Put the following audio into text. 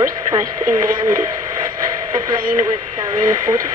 Crashed in the Andes. The plane was carrying 40.